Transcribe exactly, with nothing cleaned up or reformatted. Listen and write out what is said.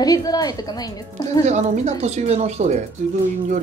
やりづらいとかないんですか？全然あのみんな年上の人で自分より。